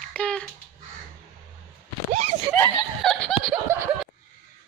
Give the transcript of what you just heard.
Ka.